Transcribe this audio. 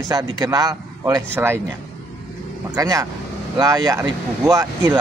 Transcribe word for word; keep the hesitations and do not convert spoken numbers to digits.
Bisa dikenal oleh selainnya. Makanya la ya'rifu huwa illa.